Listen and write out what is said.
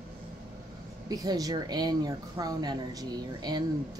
Because you're in your crone energy, you're in